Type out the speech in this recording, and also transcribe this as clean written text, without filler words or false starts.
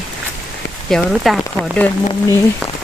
เดี๋ยวรุตาขอเดินมุมนี้